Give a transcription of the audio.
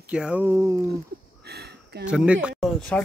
क्या हो? झन्डै।